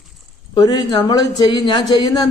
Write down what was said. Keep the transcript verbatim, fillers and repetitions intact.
ഒരു നമ്മൾ ചെയ്യും ഞാൻ ചെയ്യുന്ന.